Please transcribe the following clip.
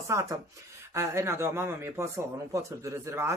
Sata. Ernadova mama mi je poslala onu potvrdu rezervacije.